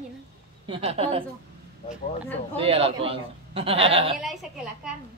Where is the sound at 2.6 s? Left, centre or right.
Centre.